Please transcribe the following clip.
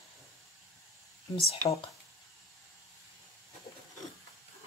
مسحوق.